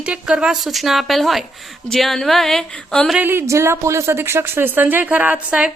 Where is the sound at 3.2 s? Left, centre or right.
Right.